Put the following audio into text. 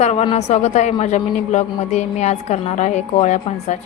सर्वांना स्वागत आहे माझ्या मिनी ब्लॉगमध्ये. मी आज करणार आहे कोवळ्या फणसाची.